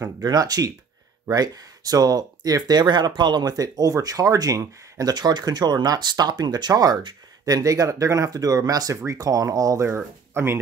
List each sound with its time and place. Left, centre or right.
0.2 s speech: right
9.8 s speech: right